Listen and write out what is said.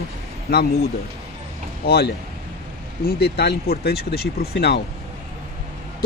na muda. Olha, um detalhe importante que eu deixei para o final.